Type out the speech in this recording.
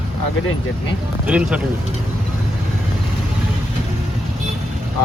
આ ગ્રીન ચટણી. ગ્રીન ચટણી.